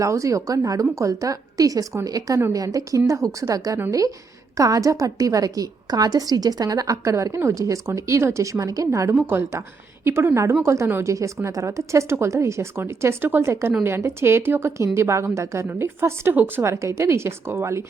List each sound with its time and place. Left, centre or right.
0.0 s a woman's voice: right
9.1 s a woman's voice: right
16.6 s a woman's voice: right